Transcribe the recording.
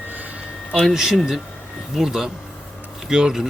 Aynı şimdi burada gördüğünüz.